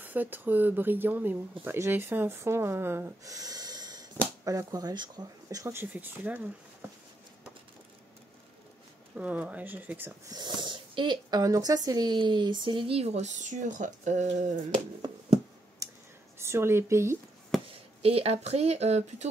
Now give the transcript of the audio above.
Feutre brillant, mais bon, j'avais fait un fond à l'aquarelle, je crois. Je crois que j'ai fait que celui-là. Là. Ouais, j'ai fait que ça. Et donc ça, c'est les livres sur les pays. Et après, plutôt.